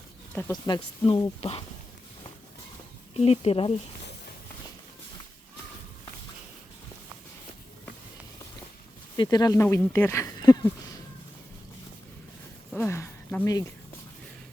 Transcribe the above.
Tapos nag-snow pa. Literal. Literal na winter. Ah, lamig.